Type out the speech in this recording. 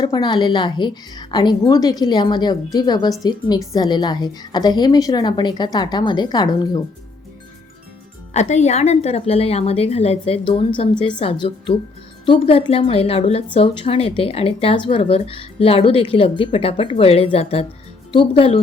पण आलेला आहे आणि गूळ देखील यामध्ये अगदी व्यवस्थित मिक्स झालेला आहे. आता हे मिश्रण आपण एका ताटामध्ये काढून घेऊ. आता यानंतर आपल्याला यामध्ये घालायचं आहे 2 चमचे साजूक तूप. तूप घातल्यामुळे लाडूला चव छान येते आणि त्याचबरोबर लाडू देखील अगदी पटापट वळले जातात. तूप घालून.